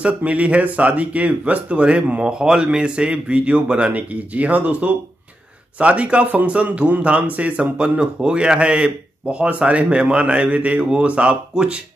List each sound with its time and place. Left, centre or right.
0.0 s speech: right